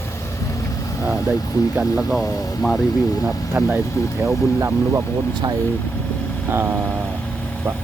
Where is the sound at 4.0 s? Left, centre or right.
Left.